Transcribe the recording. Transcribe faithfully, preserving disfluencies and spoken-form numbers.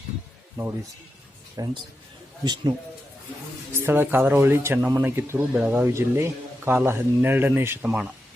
ನೋಡಿ ಫ್ರೆಂಡ್ಸ್, ವಿಷ್ಣು. ಸ್ಥಳ ಕಾದರವಳ್ಳಿ, ಚೆನ್ನಮ್ಮನ ಕಿತ್ತೂರು, ಬೆಳಗಾವಿ ಜಿಲ್ಲೆ. ಕಾಲ ಹನ್ನೆರಡನೇ ಶತಮಾನ.